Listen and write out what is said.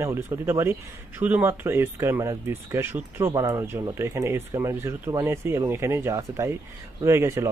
Whole square দিতে পারি, শুধুমাত্র a square minus b square সূত্র বানানোর জন্য। তো এখানে a square minus b square সূত্র বানিয়েছি এবং এখানে যা আছে তাই রয়ে গেছে।